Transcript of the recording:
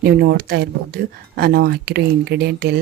ನೀವು ನೋಡ್ತಾ ಇರ್ಬೋದು, ನಾವು ಹಾಕಿರೋ ಇಂಗ್ರೀಡಿಯೆಂಟ್ ಎಲ್ಲ.